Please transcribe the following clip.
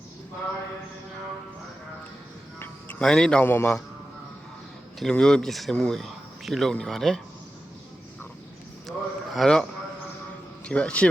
မိုင်းလေးတောင်ပေါ်မှာဒီလိုမျိုးပြင်ဆင်မှုတွေပြုလုပ်နေပါတယ်။ဒါတော့ဒီဘက်အရှိ